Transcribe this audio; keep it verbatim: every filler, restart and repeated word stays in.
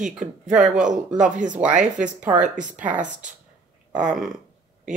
He could very well love his wife, his part, his past, um, you